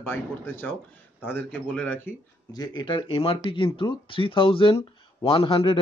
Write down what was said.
By করতে চাও তাদেরকে বলে রাখি যে এটার এমআরপি কিন্তু 3100।